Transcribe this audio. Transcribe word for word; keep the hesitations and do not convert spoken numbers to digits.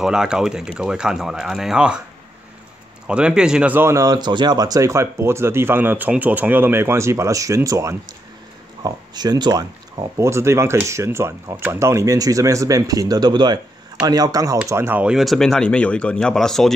头拉高一点给各位看哦，来按呢哈。好，这边变形的时候呢，首先要把这一块脖子的地方呢，从左从右都没关系，把它旋转，好，旋转，好，脖子地方可以旋转，好，转到里面去，这边是变平的，对不对？啊，你要刚好转好，因为这边它里面有一个，你要把它收进。